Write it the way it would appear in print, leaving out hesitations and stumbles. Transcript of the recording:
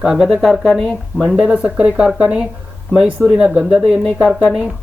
ಕಾಗದ ಕಾರ್ಖಾನೆ, ಮಂಡ್ಯದ ಸಕ್ಕರೆ ಕಾರ್ಖಾನೆ, ಮೈಸೂರಿನ ಗಂಧದ ಎಣ್ಣೆ ಕಾರ್ಖಾನೆ.